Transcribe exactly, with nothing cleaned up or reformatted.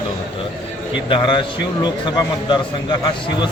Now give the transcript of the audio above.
होतं की धाराशिव लोकसभा मतदारसंघ हा शिव.